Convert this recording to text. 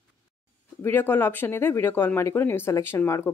Video call option ಇದೆ, video call ಮಾಡಿ ಕೂಡ ನೀವು ಸೆಲೆಕ್ಷನ್ ಮಾಡ್ಕೋ.